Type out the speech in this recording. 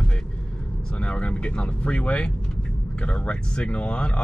So now we're going to be getting on the freeway. Got our right signal on.